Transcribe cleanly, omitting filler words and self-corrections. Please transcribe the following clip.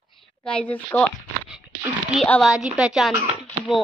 Guys इसको इसकी आवाज़ ही पहचान वो।